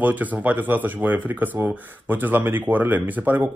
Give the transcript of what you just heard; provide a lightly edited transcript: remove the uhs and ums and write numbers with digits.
Vă duceți să vă faceți asta și vă e frică să vă duceți la medicul ORL. Mi se pare că o